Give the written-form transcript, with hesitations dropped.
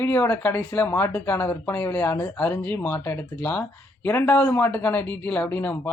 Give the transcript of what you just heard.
வீடியோட கடைசியில் மாட்டுக்கான விற்பனை விலையை அறிஞ்சு மாட்டை எடுத்துக்கலாம். இரண்டாவது மாட்டுக்கான டீட்டெயில் அப்படின்னு நம்ம.